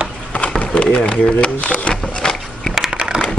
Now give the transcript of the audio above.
But yeah, here it is.